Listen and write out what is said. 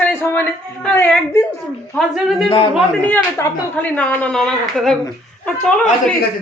সময় নেই। আর একদিন ফার্স্ট জানুয়ারি ঘোরাতে নিয়ে যাবে, তাতেও খালি না না না না করতে থাকো। আর চলো। আচ্ছা ঠিক আছে।